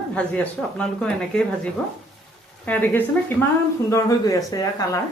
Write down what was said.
ভাজি আছোঁ, আপোনালোকেও এনেকৈয়ে ভাজিব। এয়া দেখিছেনে কিমান সুন্দৰ হৈ গৈ আছে এয়া কালাৰ।